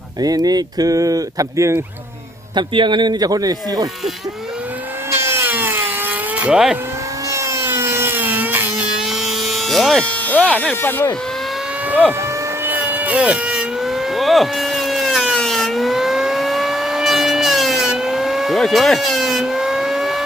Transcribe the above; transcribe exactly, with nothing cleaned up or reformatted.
อันนี้นี่คือทำเตียง ทำเตียงอันนี้นี่จะคนนี่สี่คน เฮ้ย เฮ้ยเออนั่นปั้นเลย เออ เออ โอ้ สวยสวย.